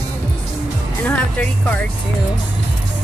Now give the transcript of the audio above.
And I have a dirty car too.